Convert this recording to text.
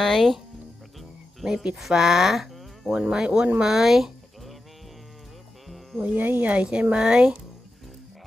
ไม่ปิดฝาอ้วนไหมอ้วนไหม ตัวใหญ่ๆใช่ไหม